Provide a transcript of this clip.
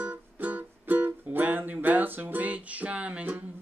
When the bells will be chiming.